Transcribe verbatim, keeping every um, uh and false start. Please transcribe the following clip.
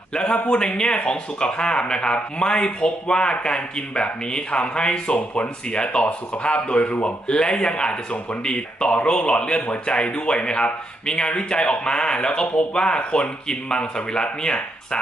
แล้วถ้าพูดในแง่ของสุขภาพนะครับ ไม่พบว่าการกินแบบนี้ทำให้ส่งผลเสียต่อสุขภาพโดยรวม และยังอาจจะส่งผลดีต่อโรคหลอดเลือดหัวใจด้วยนะครับ มีงานวิจัยออกมาแล้วก็พบว่าคนกินมังสวิรัติเนี่ยส